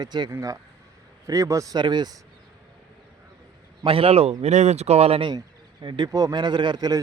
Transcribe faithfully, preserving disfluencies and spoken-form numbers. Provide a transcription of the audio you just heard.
ప్రత్యేకంగా free bus service మహిళలు వినియోగించుకోవాలని డిపో మేనేజర్ గారు తెలియ.